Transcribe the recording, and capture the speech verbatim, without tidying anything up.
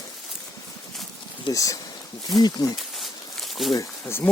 Десь у квітні, коли.